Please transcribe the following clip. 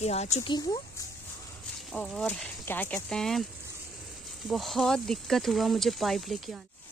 आ चुकी हूँ और क्या कहते हैं, बहुत दिक्कत हुआ मुझे पाइप लेके आने।